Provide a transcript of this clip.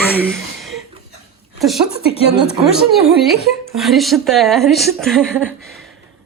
Та що це таке? Надкушені горіхи? Грішите, грішите.